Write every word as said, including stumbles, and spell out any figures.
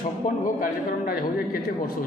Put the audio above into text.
ଛପନ ଭୋଗ କାର୍ଯ୍ୟକ୍ରମଟା ହଉଛେ, କେତେ ବର୍ଷ?